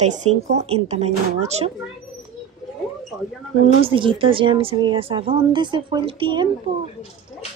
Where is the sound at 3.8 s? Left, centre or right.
Centre.